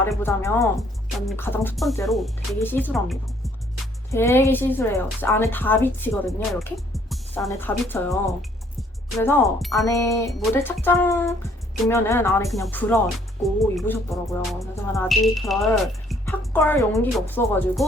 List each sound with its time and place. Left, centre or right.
0.0 s a woman's voice: centre